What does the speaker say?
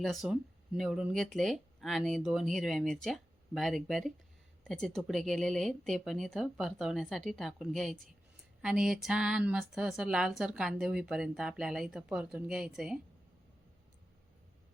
लसूण निवडून घेतले आणि 2 हिरव्या मिरच्या बारीक बारीक त्याचे तुकडे केलेले ते पण इथं परतवण्यासाठी टाकून घ्यायचे. आणि हे छान मस्त असं लालसर कांदे होईपर्यंत आपल्याला इथं परतून घ्यायचं आहे.